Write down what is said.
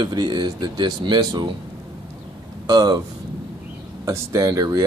Is the dismissal of a standard reality.